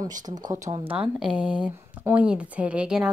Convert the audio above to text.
Almıştım Koton'dan. 17 TL'ye. Genelde